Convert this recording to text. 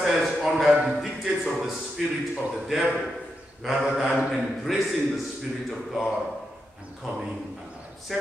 Ourselves under the dictates of the spirit of the devil rather than embracing the Spirit of God and coming alive.